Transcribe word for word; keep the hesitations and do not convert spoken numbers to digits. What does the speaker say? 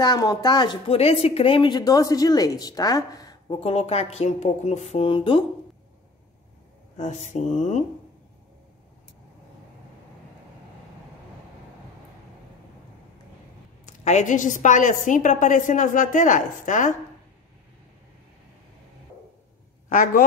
A montagem por esse creme de doce de leite, tá? Vou colocar aqui um pouco no fundo, assim. Aí a gente espalha assim pra aparecer nas laterais, tá? Agora,